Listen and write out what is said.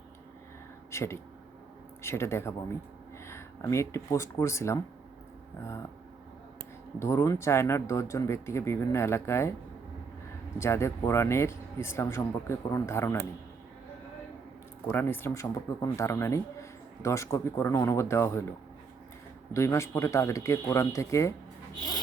সেটা দেখাবো। আমি একটি পোস্ট করছিলাম, ধরুন চায়নার 10 জন ব্যক্তিকে বিভিন্ন এলাকায় যাদের কোরআনের ইসলাম সম্পর্কে কোনো ধারণা নেই, কোরআন ইসলাম সম্পর্কে কোনো ধারণা নেই, 10 কপি কোরআন অনুবাদ দেওয়া হলো। 2 মাস পরে তাদেরকে কোরআন থেকে